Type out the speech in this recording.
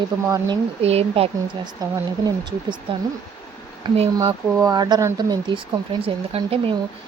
రేపు మార్నింగ్ ఏం ప్యాకింగ్ చేస్తాం అనేది నేను చూపిస్తాను. మేము మాకు ఆర్డర్ అంటూ మేము తీసుకోం ఫ్రెండ్స్, ఎందుకంటే మేము.